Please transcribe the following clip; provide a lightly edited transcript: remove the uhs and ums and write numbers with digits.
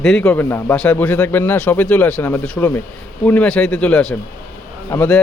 দেরি করবেন না, বাসায় বসে থাকবেন না, শপে চলে আসেন, আমাদের শোরুমে পূর্ণিমা শাড়িতে চলে আসেন। আমাদের।